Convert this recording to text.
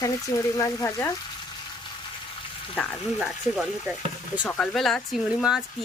এখানে চিংড়ি মাছ ভাজা, দারুণ লাগছে গন্ধটা। সকালবেলা চিংড়ি মাছ।